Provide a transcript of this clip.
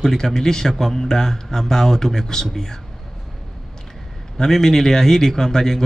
Kulikamilisha kwa muda ambao tumekusudia. Na mimi niliahidi kwamba jengo